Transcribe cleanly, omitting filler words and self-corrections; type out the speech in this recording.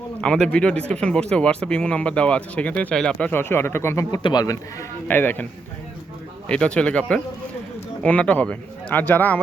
আমাদের video description বক্সে WhatsApp imo number দেওয়া আছে, সেখান থেকে চাইলে আপনারা সরাসরি অর্ডারটা কনফার্ম করতে পারবেন। এই দেখেন, এটা হচ্ছে আপনার ওড়নাটা হবে। আর যারা আমাদের